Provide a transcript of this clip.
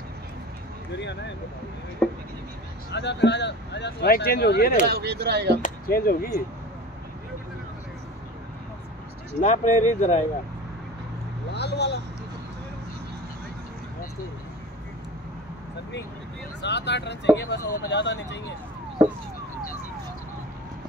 इधर ही आना है। आजा फिर, आजा आजा। स्ट्राइक चेंज होगी रे, इधर आएगा। चेंज होगी ना, प्लेयर इधर आएगा। लाल वाला। 7-8 रन चाहिए बस, ओवर में ज्यादा नहीं चाहिए।